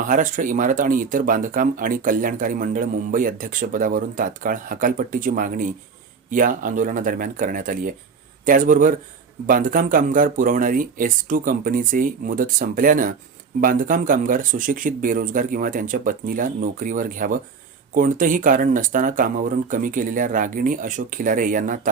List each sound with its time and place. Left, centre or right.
0.0 s speech: right